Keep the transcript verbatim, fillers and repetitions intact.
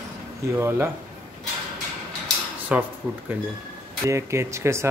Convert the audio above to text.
ये वाला soft food के लिए। ये केज के साथ।